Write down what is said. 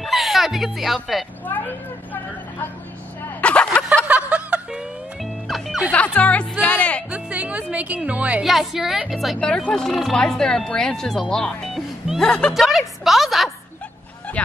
I think it's the outfit. Why are you in front of an ugly shed? Because that's our aesthetic. The thing was making noise. Yeah, hear it? It's like, better question is, why is there a branch as a lock? Don't expose us! Yeah.